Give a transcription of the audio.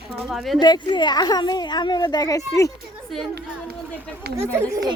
দেখছি, আমি আমি ওরা দেখাইছি।